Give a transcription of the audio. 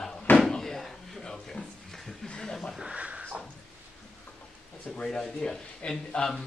Yeah. Okay. That might be interesting. That's a great idea. And